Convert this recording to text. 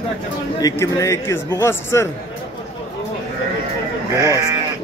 2 million 200. Bo'g'oz qisir. Bo'g'oz.